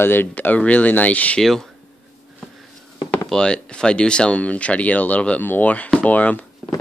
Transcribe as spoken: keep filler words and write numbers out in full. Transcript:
They're a really nice shoe. But if I do sell them, I'm gonna try to get a little bit more for them.